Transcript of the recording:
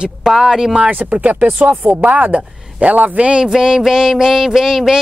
Pare, Márcia, porque a pessoa afobada, ela vem, vem, vem, vem, vem, vem.